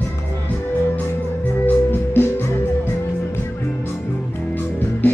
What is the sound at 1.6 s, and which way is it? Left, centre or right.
Music, left.